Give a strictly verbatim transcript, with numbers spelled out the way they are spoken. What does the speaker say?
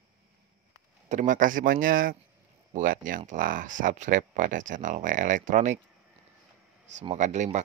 Terima kasih banyak buat yang telah subscribe pada channel W Elektronik. Semoga dilimpahkan.